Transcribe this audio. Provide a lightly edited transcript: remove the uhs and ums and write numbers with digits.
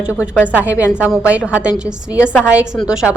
भुजबळ साहेब यांचा मोबाईल हा त्यांचे स्वीय सहाय्यक संतोष.